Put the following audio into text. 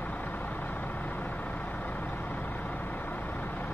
(no speech)